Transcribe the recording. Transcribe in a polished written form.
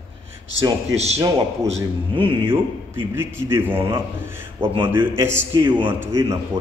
Se yon kesyon w ap poze moun yo, piblik ki devan w lan, w ap mande yo èske yo antre nan pòt.